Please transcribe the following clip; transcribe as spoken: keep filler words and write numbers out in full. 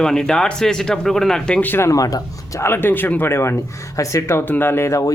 Dots వేసేటప్పుడు కూడా నాకు టెన్షన్ అనమాట, చాలా టెన్షన్ పడేవాడిని, అది సెట్ అవుతుందా లేదా.